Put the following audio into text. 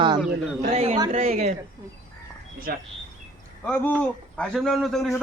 Try again, try again. Abu, Hashim না অন্য চাকরি।